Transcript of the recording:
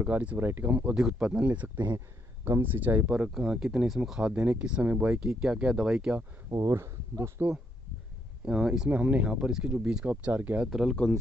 प्रकार इस वैरायटी का हम अधिक उत्पादन ले सकते हैं, कम सिंचाई पर कितने इसमें खाद देने, किस समय बुआई की, क्या क्या दवाई क्या। और दोस्तों इसमें हमने यहाँ पर इसके जो बीज का उपचार किया है, तरल।